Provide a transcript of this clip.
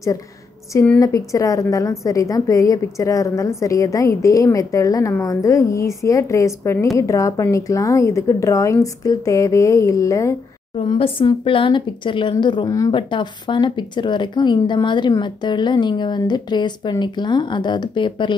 சின்ன பிக்சராக இருந்தாலும் சரி தான், பெரிய பிக்சராக இருந்தாலும் சரியே தான். இதே மெத்தடில் நம்ம வந்து ஈஸியாக ட்ரேஸ் பண்ணி ட்ரா பண்ணிக்கலாம். இதுக்கு ட்ராயிங் ஸ்கில் தேவையே இல்லை. ரொம்ப சிம்பிளான பிக்சர்லேருந்து ரொம்ப டஃப்பான பிக்சர் வரைக்கும் இந்த மாதிரி மெத்தடில் நீங்கள் வந்து ட்ரேஸ் பண்ணிக்கலாம். அதாவது பேப்பரில்.